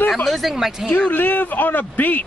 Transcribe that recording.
I'm losing my tan. You live on a beach.